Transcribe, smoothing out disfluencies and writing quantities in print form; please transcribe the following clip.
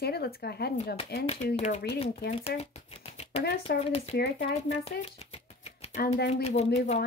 Let's go ahead and jump into your reading, Cancer. We're going to start with a spirit guide message, and then we will move on.